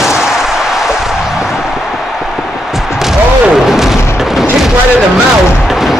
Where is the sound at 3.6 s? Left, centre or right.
Centre.